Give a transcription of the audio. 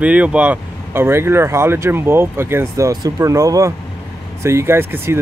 Video about a regular halogen bulb against the Supernova, so you guys can see the